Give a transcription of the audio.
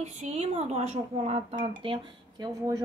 Em cima do achocolatado dela, que eu vou.